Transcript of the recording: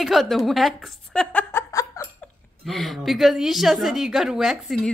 Got the wax. No. Because Isha said he got wax in his.